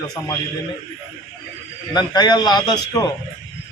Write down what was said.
ಕೆಲಸ ಮಾಡಿದ್ದೀನಿ. ನನ್ನ ಕೈಯಲ್ಲಿ ಆದಷ್ಟು.